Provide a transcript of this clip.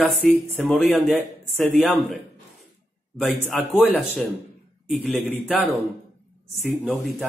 Casi se morían de sed y hambre. Vaitzakó el Hashem, y le gritaron, sí, no gritaron.